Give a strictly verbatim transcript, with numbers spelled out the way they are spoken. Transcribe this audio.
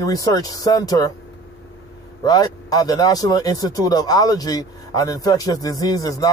Research Center, right, at the National Institute of Allergy and Infectious Diseases.